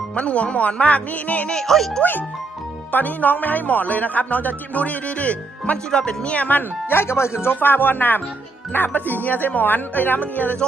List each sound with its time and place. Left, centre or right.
0.2 s speech: left
1.5 s speech: centre
2.9 s speech: left
5.7 s speech: centre
6.2 s speech: left
6.5 s speech: left
7.0 s speech: left